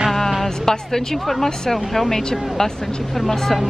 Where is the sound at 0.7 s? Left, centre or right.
Centre.